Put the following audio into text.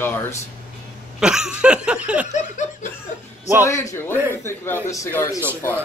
Cigars. So Andrew, what do you think about this cigar so far?